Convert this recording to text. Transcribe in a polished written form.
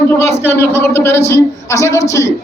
আজকে আমি রক্ষা করতে পেরেছি। আশা করছি।